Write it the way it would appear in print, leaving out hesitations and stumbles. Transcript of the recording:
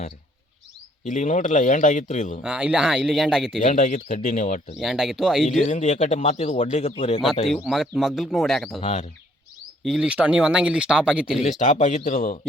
ಇಲ್ಲಿಗೆ ನೋಡ್ರಲ್ಲ, ಎಂಡ್ ಆಗಿತ್ತು ರೀ ಇದು. ಇಲ್ಲಿ, ಇಲ್ಲಿಗೆ ಎಂಡ್ ಆಗಿತ್ತು ಇಲ್ಲಿ. ಎಂಡ್ ಆಗಿತ್ತು ಕಡ್ಡಿನೇ ಒಟ್ಟು. ಎಂಡ್ ಆಗಿತ್ತು 5. ಇಲ್ಲಿಂದ ಏಕಟೆ ಮತ್ತೆ ಇದು ಒಡ್ಲಿಗತ್ತದ ರೀ. ಮತ್ತೆ ಇವು ಮಗ್ಲ್ಕ್ ಹೊಡ್ಯಾಕತ್ತದ. ಹಾಂ ರೀ. ಇಲ್ಲಿ ನೀವು ಅಂದಂಗೆ ಇಲ್ಲಿ ಸ್ಟಾಪ್ ಆಗಿತ್ತು. ಇಲ್ಲಿ. ಇಲ್ಲಿ ಸ್ಟಾಪ್ ಆಗಿತ್ತು ಅದು.